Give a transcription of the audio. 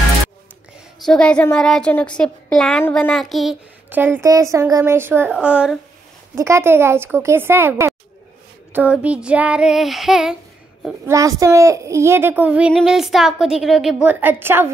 So guys हमारा अचानक से प्लान बना कि चलते हैं संगमेश्वर और दिखाते हैं गाइस को कैसा है। तो अभी जा रहे हैं, रास्ते में ये देखो विंडमिल्स तो आपको दिख रहे हो कि बहुत अच्छा।